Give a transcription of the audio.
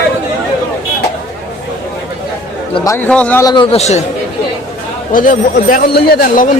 বাকি খরচ না লাগে ওই পাশে। ওই যে ব্যাগত লইয়া দেন লবণ।